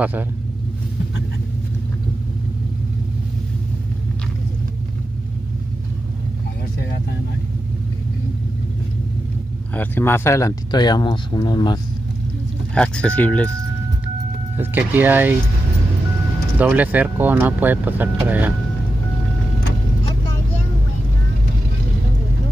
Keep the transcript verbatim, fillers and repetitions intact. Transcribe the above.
Pasar. A ver si allá también hay. A ver si más adelantito hallamos unos más accesibles. Es que aquí hay doble cerco, no puede pasar para allá. Está bien bueno.